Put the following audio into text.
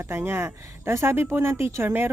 Mata niya. Tapos sabi po ng teacher, meron